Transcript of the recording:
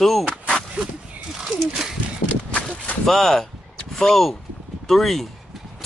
2, 5, 4, 3.